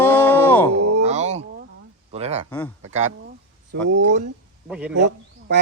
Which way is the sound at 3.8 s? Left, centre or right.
Right.